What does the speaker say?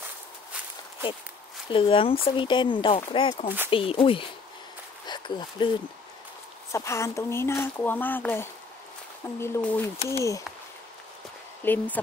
เห็ดเหลืองสวีเดนดอกแรกของปี อุ้ย เกือบลื่น สะพานตรงนี้น่ากลัวมากเลย มันมีรูอยู่ที่ริมสะ